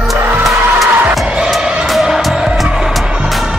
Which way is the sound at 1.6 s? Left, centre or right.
Centre.